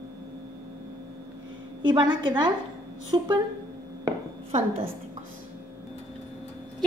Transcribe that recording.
Y van a quedar súper fantásticos.